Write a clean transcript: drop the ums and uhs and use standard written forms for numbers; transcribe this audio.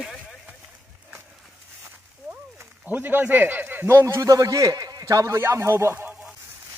ꯍꯧꯖꯤꯛꯀꯥꯟꯁꯦ ꯅꯣꯡ ꯆꯨꯗꯕꯒꯤ ꯆꯥꯕꯗꯣ ꯌꯥꯝ ꯍꯥꯎꯕ꯫